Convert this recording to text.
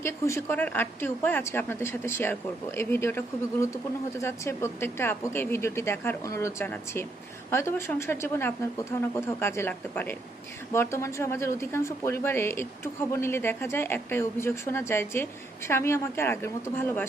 খুশি করার ৮টি উপায় আজকে আপনাদের সাথে শেয়ার করব। এই ভিডিওটা খুবই গুরুত্বপূর্ণ হতে যাচ্ছে, প্রত্যেকটা আপুকে এই ভিডিওটি দেখার অনুরোধ জানাচ্ছি। হয়তোবা সংসার জীবনে আপনার কোথাও না কোথাও কাজে লাগতে পারে। বর্তমান সমাজের অধিকাংশ পরিবারে একটু খবর নিলে দেখা যায় একটাই অভিযোগ শোনা যায় যে স্বামী আমাকে আর আগের মতো ভালোবাসে।